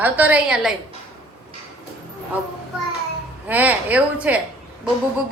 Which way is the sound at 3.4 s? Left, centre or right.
Centre.